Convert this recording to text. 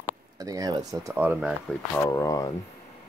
I think I have it set to automatically power on.